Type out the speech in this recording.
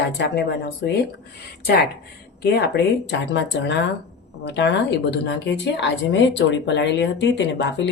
આજે આપણે બનાવશું એક ચાટ, કે આપણે ચાટમાં ચણા, વટાણા એ બધું નાખીએ છીએ. આજે મેં ચોળી પલાળેલી હતી, તેને બાફી.